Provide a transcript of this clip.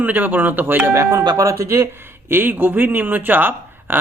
নিম্নচাপে পরিণত হয়ে যাবে। এখন ব্যাপার হচ্ছে যে এই গভীর নিম্নচাপ